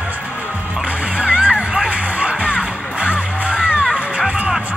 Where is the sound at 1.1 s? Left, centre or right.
Right.